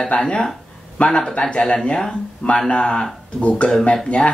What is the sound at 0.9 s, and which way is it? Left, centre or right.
Speech, left.